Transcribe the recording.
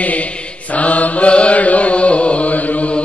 સાંભળો.